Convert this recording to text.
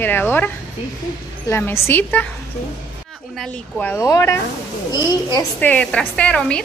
Refrigeradora, la mesita, una licuadora y este trastero, mira.